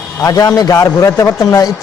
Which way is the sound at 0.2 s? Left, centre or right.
Left.